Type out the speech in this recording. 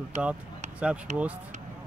Resultat, selbstbewusst.